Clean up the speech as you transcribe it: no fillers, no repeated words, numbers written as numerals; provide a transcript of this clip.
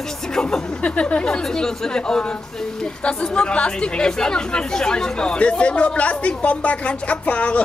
Das ist nur Plastik. Das sind nur Plastikbomber, kannst abfahren.